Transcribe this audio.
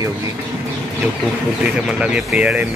होगी जो खूबसूरती से मतलब ये पेड़ है।